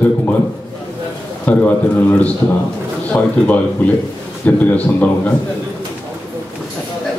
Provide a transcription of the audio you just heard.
కుమార్ గారి ఆధ్వర్యంలో నడుస్తున్న సావిత్రిబాయి పూలే జన్మదిన సందర్భంగా.